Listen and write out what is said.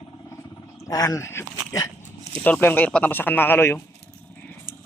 Yan. Ito lang yung kairpat na basakan mga kaloy oh.